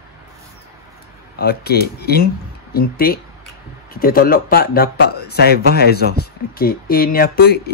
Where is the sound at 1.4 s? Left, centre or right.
Left.